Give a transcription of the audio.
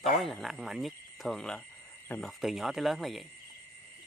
Tối là nó ăn mạnh nhất, thường là nòng nọc từ nhỏ tới lớn là vậy.